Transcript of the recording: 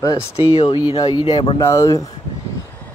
But still, you know, you never know.